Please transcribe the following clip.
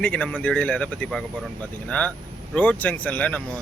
இன்றைக்கி நம்ம இந்த வீடியோவில் எதை பற்றி பார்க்க போகிறோம்னு பார்த்தீங்கன்னா, ரோட் ஜங்ஷனில் நம்ம